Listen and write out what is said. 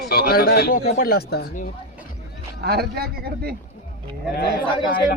स्वागत असेल. पडला असता. अरे त्या काय करते?